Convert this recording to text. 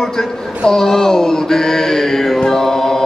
All day long.